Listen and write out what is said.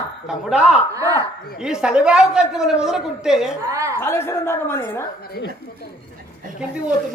తమ్ముడా, ఈ సలిబావు కట్టమని మొదలుకుంటే కాళేశ్వరం దాకా మనేనా? కింది పోతుంది.